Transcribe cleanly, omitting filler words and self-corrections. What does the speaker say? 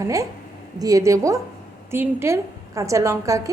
এখানে দিয়ে দেব 3টে কাঁচা লঙ্কাকে।